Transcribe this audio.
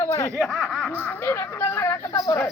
போறேன். நீ நக்கு நல்லா நக்கத்தான் போறேன்.